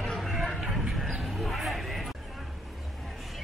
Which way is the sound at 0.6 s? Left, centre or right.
Centre.